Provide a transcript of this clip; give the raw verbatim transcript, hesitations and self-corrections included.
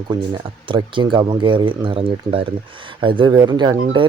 കുഞ്ഞിന്. അത്രയ്ക്കും കഫം കയറി നിറഞ്ഞിട്ടുണ്ടായിരുന്നു. അതായത് വെറും രണ്ടേ.